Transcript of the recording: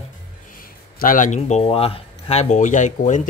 Đây là những bộ hai bộ dây của đến.